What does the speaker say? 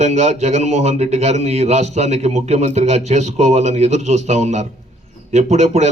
విధంగా జగన్మోహన్ రెడ్డి గారిని ఈ రాష్ట్రానికి ముఖ్యమంత్రిగా చేసుకోవాలని ఎదురు చూస్తూ ఉన్నారు. ఎప్పుడెప్పుడు.